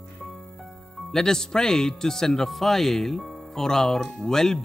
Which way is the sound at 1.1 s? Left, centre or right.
Centre.